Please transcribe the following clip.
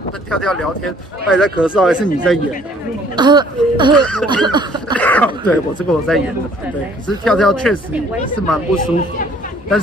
跟跳跳聊天，他也在咳嗽，还是你在演？对，我这个我在演的，对。可是跳跳确实是蛮不舒服，但是。